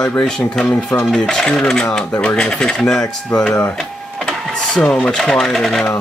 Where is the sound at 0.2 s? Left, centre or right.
Left.